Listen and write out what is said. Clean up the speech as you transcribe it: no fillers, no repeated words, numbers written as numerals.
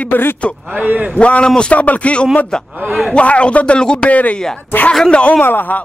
Berrito waana mustaqbalkii ummadda waxa cuqdadda lagu beerayaa, xaqna uma laha.